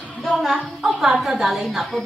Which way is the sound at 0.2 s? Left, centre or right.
Centre.